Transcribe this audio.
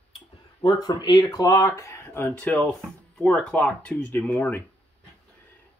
Worked from 8 o'clock until 4 o'clock Tuesday morning.